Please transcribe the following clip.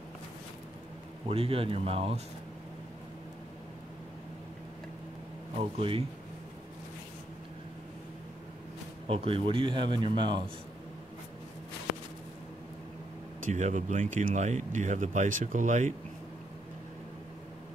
What do you got in your mouth? Oakley. Oakley, what do you have in your mouth? Do you have a blinking light? Do you have the bicycle light?